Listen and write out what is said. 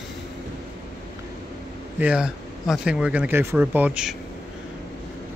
Yeah, I think we're going to go for a bodge.